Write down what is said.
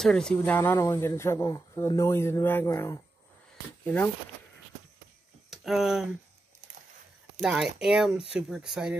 Turn the TV down. I don't want to get in trouble for the noise in the background. You know? Now I am super excited.